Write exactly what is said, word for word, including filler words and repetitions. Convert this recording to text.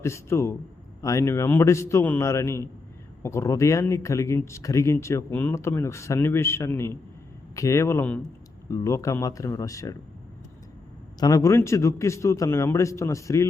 విలపిస్తూ ఆయన్ని వెంబడిస్తూ ఉన్నారని ఒక హృదయాన్ని కలిగించి కరిగించే ఒక ఉన్నతమైన ఒక సన్నివేశాన్ని కేవలం లూకా మాత్రమే రాశాడు. తన గురించి దుఃఖిస్తూ తనను వెంబడిస్తున్న స్త్రీలు.